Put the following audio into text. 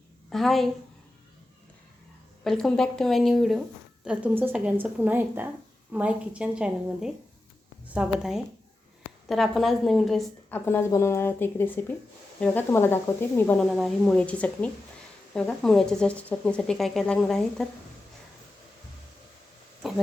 Hi, welcome back to my new video. तर तुमचं सगळ्यांचं पुन्हा एकदा माय किचन चॅनलमध्ये स्वागत आहे. तर आपण आज बनवणार आहोत एक रेसिपी. हे बघा, तुम्हाला दाखवते. मी बनवणार आहे मुळ्याची चटणी. हे बघा, मुळ्याच्या चटणीसाठी काय काय लागणार आहे. तर.